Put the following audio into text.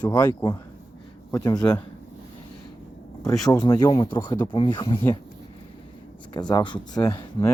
Цю гайку. Потім вже прийшов знайомий, трохи допоміг мені. Сказав, що це не.